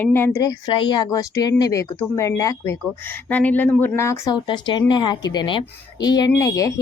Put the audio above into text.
ಎಣ್ಣೆ ಅಂದರೆ ಫ್ರೈ ಆಗುವಷ್ಟು ಎಣ್ಣೆ ಬೇಕು, ತುಂಬ ಎಣ್ಣೆ ಹಾಕಬೇಕು. ನಾನು ಇಲ್ಲೊಂದು 3-4 ಸೌಟಷ್ಟು ಎಣ್ಣೆ ಹಾಕಿದ್ದೇನೆ. ಈ ಎಣ್ಣೆಗೆ.